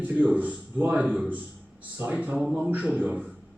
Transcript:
Bitiriyoruz. Dua ediyoruz. Sa'i tamamlanmış oluyor.